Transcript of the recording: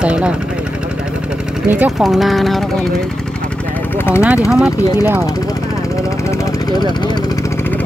ใจแล้ว นี่เจ้าของนานะคะทุกคน ของนาที่เข้ามาปีที่แล้ว เจอแบบนี้